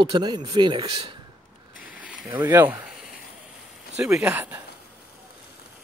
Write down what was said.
Tonight in Phoenix. Here we go. See what we got.